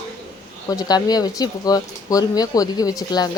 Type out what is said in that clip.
கொஞ்சம் கம்மியாக வச்சு இப்போ பொறுமையாக கொதிக்க வச்சுக்கலாங்க.